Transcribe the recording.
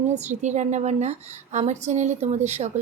স্মৃতির রান্নাবান্না। আমার চ্যানেলে তোমাদের সকল।